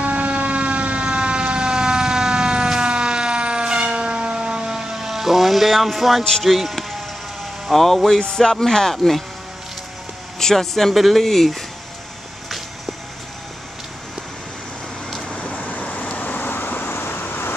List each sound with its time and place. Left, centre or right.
0.0 s emergency vehicle: right; by 6.2 s centre
6.4 s music: centre
7.7 s music: centre
8.6 s speech: centre
8.9 s music: centre
10.4 s speech: centre
15.9 s vehicle: left